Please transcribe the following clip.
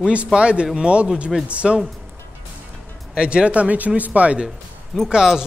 O InSpyder, o módulo de medição, é diretamente no Spider. No caso,